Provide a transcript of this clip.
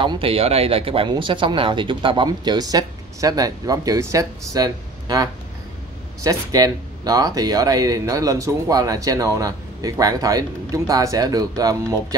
Thì ở đây là các bạn muốn set sóng nào thì chúng ta bấm chữ set set này, bấm chữ set scan ha, set scan đó. Thì ở đây thì nó lên xuống qua là channel nè, thì các bạn có thể chúng ta sẽ được 100.